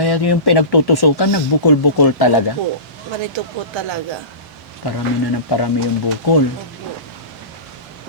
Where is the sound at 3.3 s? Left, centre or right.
Right.